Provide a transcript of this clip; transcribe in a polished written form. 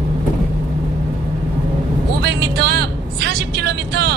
500m 앞 40km.